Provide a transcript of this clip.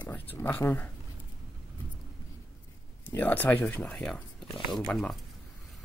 Was ich zu machen. Ja, zeige ich euch nachher. Oder irgendwann mal.